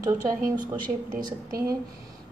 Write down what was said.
जो चाहें उसको शेप दे सकते हैं।